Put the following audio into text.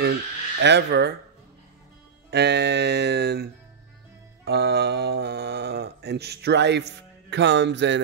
Ever, and strife comes and